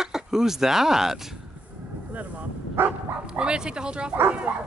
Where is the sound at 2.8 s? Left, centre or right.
Right.